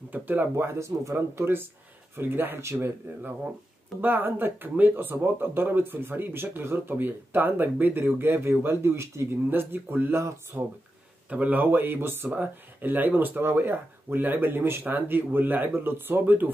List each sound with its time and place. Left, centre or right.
0.1 s speech: right
0.7 s speech: right
1.1 s speech: right
4.0 s speech: right
9.5 s speech: right
10.5 s speech: right
11.2 s speech: right
12.3 s speech: right